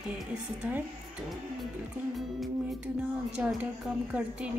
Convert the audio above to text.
है इस टाइम। तो बिल्कुल मैं तो ना ज़्यादा काम करती नहीं।